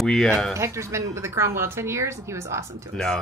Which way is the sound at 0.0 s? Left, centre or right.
Centre.